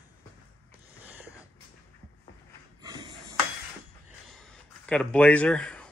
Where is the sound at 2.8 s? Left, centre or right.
Centre.